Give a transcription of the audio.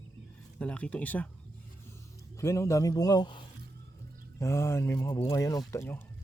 Lalaki itong isa. So yan oh, dami bunga oh. Yan, may mga bunga yan oh, kita nyo.